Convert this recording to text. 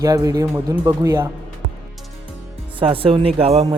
या व्हिडिओमधून बघूया. सासवणे गावामध्ये.